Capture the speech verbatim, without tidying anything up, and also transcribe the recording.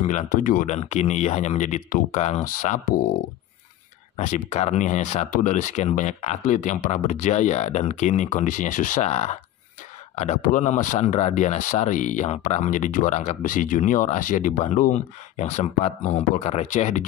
sembilan puluh tujuh dan kini ia hanya menjadi tukang sapu. Nasib Karni hanya satu dari sekian banyak atlet yang pernah berjaya dan kini kondisinya susah. Ada pula nama Sandra Dianasari yang pernah menjadi juara angkat besi junior Asia di Bandung yang sempat mengumpulkan receh di